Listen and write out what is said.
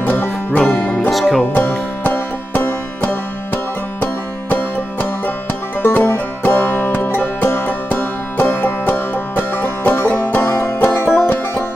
The roll is called.